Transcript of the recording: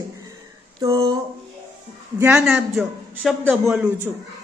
તો ધ્યાન આપજો, શબ્દ બોલું છું.